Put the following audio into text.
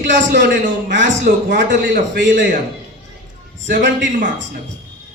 క్లాస్లో నేను మ్యాథ్స్లో క్వార్టర్లీలో ఫెయిల్ అయ్యాను. 17 మార్క్స్ నాకు.